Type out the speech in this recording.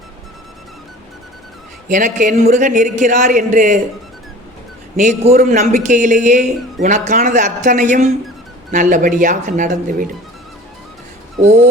எனக்கு என் முருகன் இருக்கிறார் என்று நீ கூறும் நம்பிக்கையிலேயே உனக்கானது அத்தனையும் நல்லபடியாக நடந்துவிடும்.